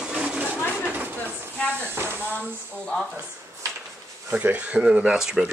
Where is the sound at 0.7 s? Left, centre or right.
Right.